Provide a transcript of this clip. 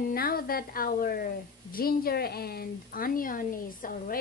Now that our ginger and onion is already